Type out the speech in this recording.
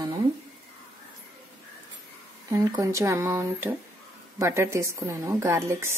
And కొంచెం amount butter తీసుకున్నాను, garlics.